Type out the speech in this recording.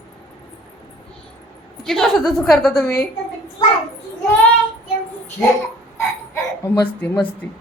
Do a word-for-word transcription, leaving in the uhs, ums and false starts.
किती वर्षाचं चूक करता तुम्ही? मस्ती मस्ती.